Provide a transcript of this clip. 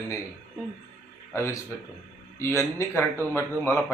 అవి విడిచిపెట్టు. ఇవన్నీ కరెక్ట్ మటుకు మళ్ళీ.